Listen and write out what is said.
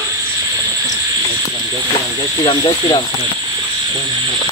Jai Shri Ram, Jai Shri Ram, Jai Shri Ram.